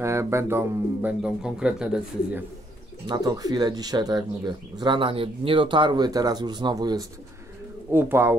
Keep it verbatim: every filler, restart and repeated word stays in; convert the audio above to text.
Będą, będą konkretne decyzje. Na tą chwilę dzisiaj, tak jak mówię, z rana nie, nie dotarły, teraz już znowu jest upał.